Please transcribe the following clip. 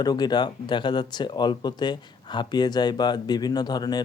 রোগীরা দেখা যাচ্ছে অল্পতে হাঁপিয়ে যায় বা বিভিন্ন ধরনের।